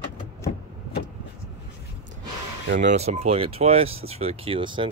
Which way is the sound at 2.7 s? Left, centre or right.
Right.